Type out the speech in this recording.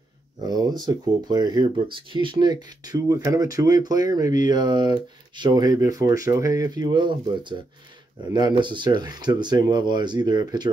Oh, this is a cool player here, Brooks Kieschnick, kind of a two-way player, maybe Shohei before Shohei, if you will, but not necessarily to the same level as either a pitcher